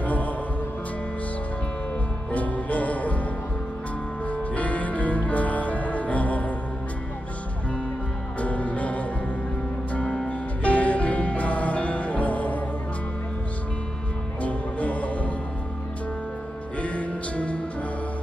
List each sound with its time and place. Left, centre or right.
0.0 s music: left
2.3 s music: left
4.3 s music: left
8.4 s music: left
14.4 s music: left
16.8 s music: left